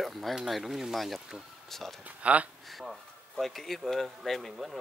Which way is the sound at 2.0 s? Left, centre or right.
Centre.